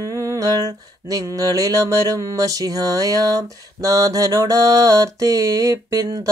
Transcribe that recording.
നിങ്ങൾ നിങ്ങളിലമരും മശിഹായാം നാഥനോടാർത്തിപ്പിൻ.